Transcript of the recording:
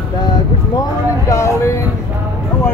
Good morning, darling. How are